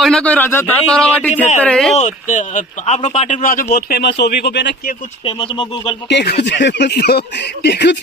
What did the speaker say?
कोई ना कोई राजा था तोरावाटी क्षेत्र है। अपनो पाटन राजा बहुत फेमस हो भी को बेना के कुछ फेमस हो गूगल पर के कुछ फेमस हो के कुछ।